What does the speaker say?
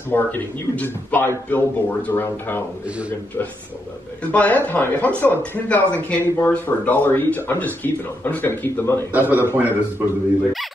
Marketing. You would just buy billboards around town if you're going to just sell that many. Because by that time, if I'm selling 10,000 candy bars for $1 each, I'm just keeping them. I'm just going to keep the money. That's what the point of this is supposed to be. Like,